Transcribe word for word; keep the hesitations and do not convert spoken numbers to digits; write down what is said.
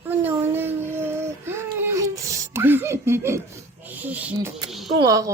Kung ako.